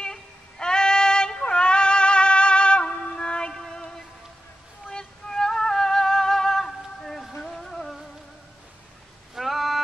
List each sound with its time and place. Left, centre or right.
0.0 s child singing: centre
4.9 s music: centre
9.3 s a sound: centre